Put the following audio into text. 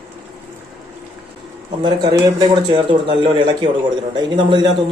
അന്നേരം കറിവേപ്പിലയും കൂടെ ചേർത്ത് കൊടുത്ത് നല്ലപോലെ ഇളക്കി കൊടുത്തിട്ടുണ്ട്. ഇനി നമ്മൾ ഇതിനകത്തൊന്നും